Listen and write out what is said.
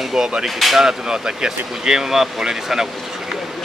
Mungu awabariki sana, tunawatakia siku njema. Poleni sana kwa kutusubiri.